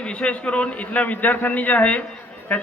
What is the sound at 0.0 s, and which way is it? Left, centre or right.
A man's voice, left.